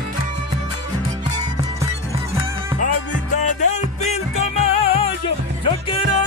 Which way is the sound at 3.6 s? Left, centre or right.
Left.